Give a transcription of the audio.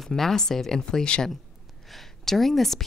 Massive inflation. During this